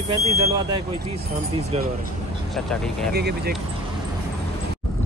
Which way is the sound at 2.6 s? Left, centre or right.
Centre.